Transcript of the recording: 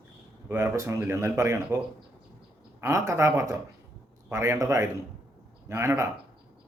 അപ്പോൾ വേറെ പ്രശ്നമൊന്നുമില്ല, എന്നാലും പറയാണ്. അപ്പോൾ ആ കഥാപാത്രം പറയേണ്ടതായിരുന്നു, ഞാനടാ.